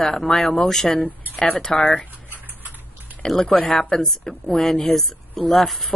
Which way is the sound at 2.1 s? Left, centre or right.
Right.